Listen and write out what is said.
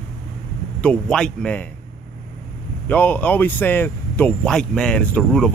The white man. Y'all always saying the white man is the root of